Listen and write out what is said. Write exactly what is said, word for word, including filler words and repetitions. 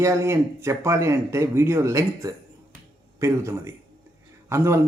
చేయాలి అని చెప్పాలి అంటే వీడియో లెంగ్త్ పెరుగుతున్నది. అందువల్ల.